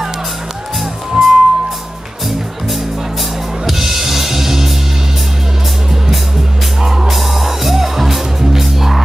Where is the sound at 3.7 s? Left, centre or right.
Centre.